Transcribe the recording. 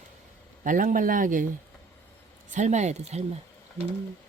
말랑말랑하게 삶아야 돼, 삶아.